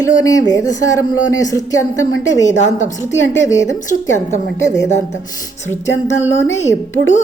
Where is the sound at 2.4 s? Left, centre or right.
Left.